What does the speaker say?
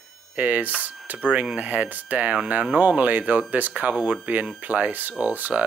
is to bring the heads down. Now normally this cover would be in place also.